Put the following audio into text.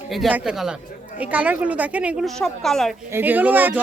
এই যে একটা কালার, এই কালারগুলো দেখেন, এগুলো সব কালার। এগুলো।